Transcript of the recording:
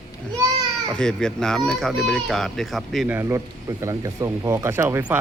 ประเทศเวียดนามนะครับ ในบรรยากาศนะครับ นี่นะ รถเปิ้นก่ำลังจะส่ง ผ่อกระเช้าไฟฟ้า